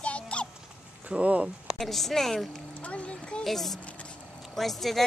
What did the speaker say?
Cool. And his name is, what's the